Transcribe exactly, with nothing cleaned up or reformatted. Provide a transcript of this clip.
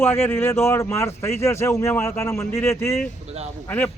વાગે રિલે દોડ માર્ચ થઈ જશે ઉમિયા માતાના મંદિરેથી અને.